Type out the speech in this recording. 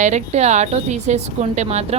Direct auto తీసేసుకుంటే మాత్రం.